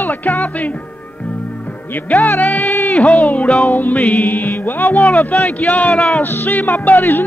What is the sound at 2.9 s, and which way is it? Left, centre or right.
Speech, left.